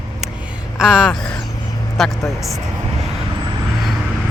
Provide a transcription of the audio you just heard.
Ach, tak to jest.